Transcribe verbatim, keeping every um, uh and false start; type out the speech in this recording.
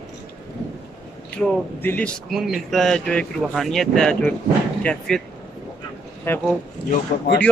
जो दिली सुकून मिलता है, जो एक रूहानियत है, जो कैफियत है, वो वीडियो।